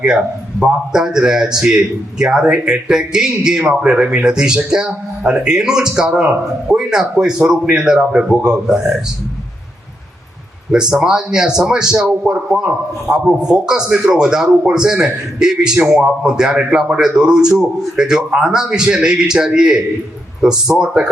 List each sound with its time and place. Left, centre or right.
0.0 s a man's voice: centre
10.7 s a man's voice: centre